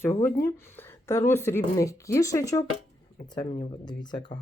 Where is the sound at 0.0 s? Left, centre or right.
Centre.